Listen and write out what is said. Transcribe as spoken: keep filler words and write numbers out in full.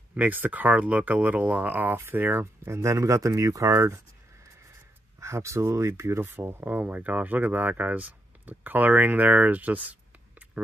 Makes the card look a little uh, off there. And then we got the Mew card. Absolutely beautiful. Oh my gosh, look at that, guys. The coloring there is just